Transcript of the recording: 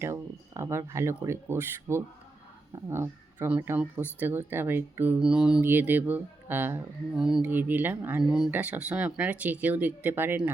এটাও আবার ভালো করে কষবো। টমেটো কষতে কষতে আবার একটু নুন দিয়ে দেবো। আর নুন দিয়ে দিলাম। আর নুনটা সবসময় আপনারা চেখেও দেখতে পারেন।